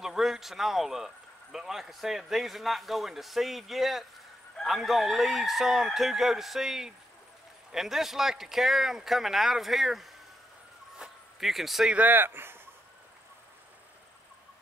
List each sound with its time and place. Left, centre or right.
0.0 s a man's voice: centre
11.0 s a sound: centre
11.3 s a man's voice: centre
12.1 s speech: right